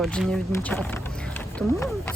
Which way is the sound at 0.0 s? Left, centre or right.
Centre.